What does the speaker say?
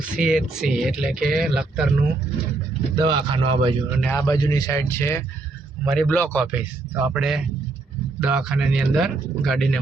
CHC એટલે કે લખતરનું દવાખાનું આ બાજુ, અને આ બાજુની સાઈડ છે અમારી બ્લોક ઓફિસ. તો આપણે દવાખાનાની અંદર ગાડીને.